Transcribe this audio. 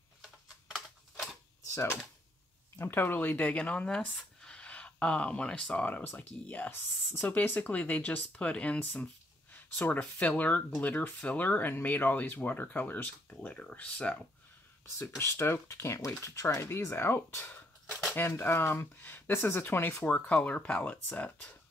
So I'm totally digging on this. When I saw it, I was like, yes. So basically they just put in some sort of filler, glitter filler, and made all these watercolors glitter. So super stoked. Can't wait to try these out. And this is a 24 color palette set.